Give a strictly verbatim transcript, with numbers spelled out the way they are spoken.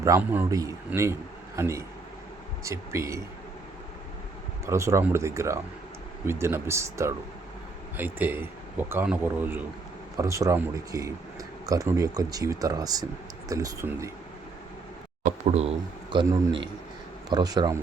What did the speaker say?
బ్రాహ్మణుడిని అని చెప్పి పరశురాముడి దగ్గర విద్యను అభ్యసిస్తాడు. అయితే ఒకానొక రోజు పరశురాముడికి కర్ణుడి యొక్క జీవిత రహస్యం తెలుస్తుంది. అప్పుడు కర్ణుడిని పరశురాముడు.